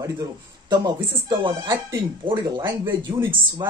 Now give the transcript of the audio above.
ಮಾಡಿದರು. ತಮ್ಮ ವಿಶಿಷ್ಟವಾದ acting, body language, unique.